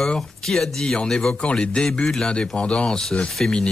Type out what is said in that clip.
Qui a dit, en évoquant les débuts de l'indépendance féminine,